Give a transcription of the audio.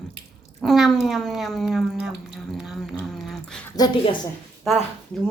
নাম নাম নাম নাম নাম নাম নাম নাম নাম। আচ্ছা ঠিক আছে, তারা।